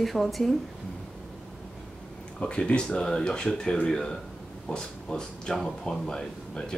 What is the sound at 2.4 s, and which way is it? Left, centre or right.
Speech, centre.